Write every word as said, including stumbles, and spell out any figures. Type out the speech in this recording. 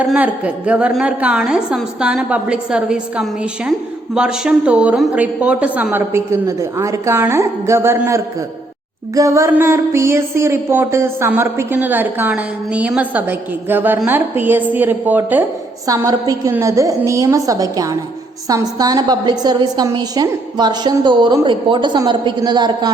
ഗവർണർക്ക് ഗവർണർക്കാണ് സംസ്ഥാന public service commission വർഷം തോറും റിപ്പോർട്ട് സമർപ്പിക്കുന്നത്. ആർക്കാണ്? ഗവർണർക്ക്. Governor P S C report സമർപ്പിക്കുന്നത് ആർക്കാണ്? നിയമസഭയ്ക്ക്. Governor P S C report സമർപ്പിക്കുന്നത് നിയമസഭയ്ക്കാണ്. സംസ്ഥാന public service commission വർഷം തോറും റിപ്പോർട്ട് സമർപ്പിക്കുന്നത് ആർക്കാണ്?